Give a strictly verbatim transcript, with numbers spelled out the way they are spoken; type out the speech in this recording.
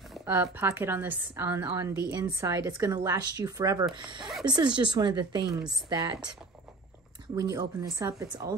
uh, pocket on this, on, on the inside. It's gonna last you forever. This is just one of the things that when you open this up, it's also